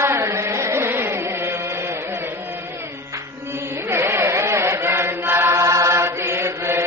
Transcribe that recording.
நீ.